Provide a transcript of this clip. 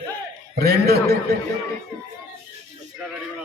2.